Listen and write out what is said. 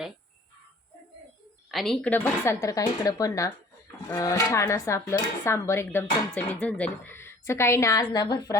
आणि इकडं बघसाल तर काय, इकडं पण ना छान असं आपलं सांबर एकदम चमचमीत झणझणीत. सकाळी ना आज ना भरपूर.